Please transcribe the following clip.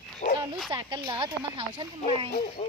เรารู้จักกันเหรอ เธอมาเห่าฉันทำไม